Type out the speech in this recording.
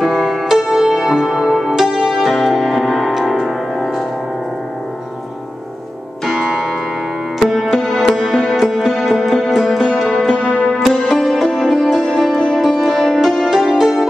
(no speech)